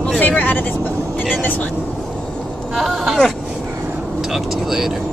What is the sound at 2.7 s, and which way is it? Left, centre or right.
Speech, centre.